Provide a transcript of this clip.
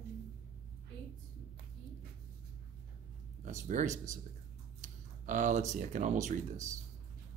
8E. That's very specific. Let's see, I can almost read this.